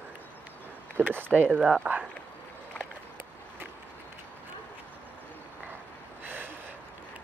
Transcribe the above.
Look at the state of that.